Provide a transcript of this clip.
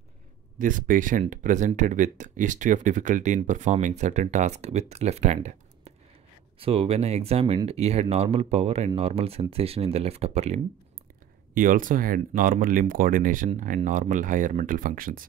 This patient presented with history of difficulty in performing certain tasks with left hand. So when I examined, he had normal power and normal sensation in the left upper limb. He also had normal limb coordination and normal higher mental functions.